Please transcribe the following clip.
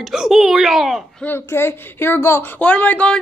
Oh yeah. Okay, here we go. What am I going